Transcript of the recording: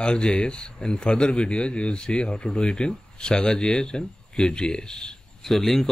ArcGIS. In further videos you will see how to do it in SagaGIS and QGIS. So link